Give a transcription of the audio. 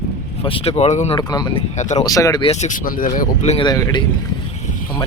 First step ಒಳಗೆ ನೋಡ್ಕೊಂಡು ಬನ್ನಿ. ಯಾವ ಥರ ಹೊಸ ಗಾಡಿ BS6 ಬಂದಿದ್ದಾವೆ, ಓಪ್ಲಿಂಗ್ ಇದೆ ಗಾಡಿ.